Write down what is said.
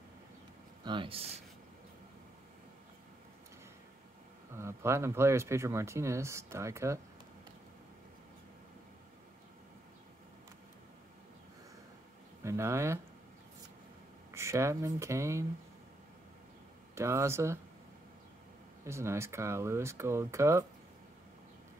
Nice. Platinum Players, Pedro Martinez, die cut. Minaya, Chapman, Kane, Daza. Here's a nice Kyle Lewis Gold Cup.